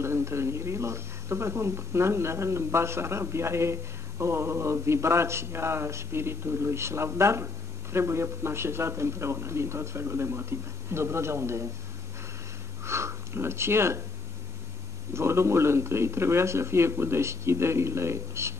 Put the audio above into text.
Întâlnirilor, după cum în Basarabia e o vibrație a spiritului slav, dar trebuie așezate împreună din tot felul de motive. Dobrogea unde e? Aceea, volumul întâi trebuia să fie cu deschiderile.